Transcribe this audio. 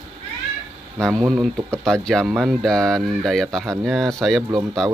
Namun untuk ketajaman dan daya tahannya saya belum tahu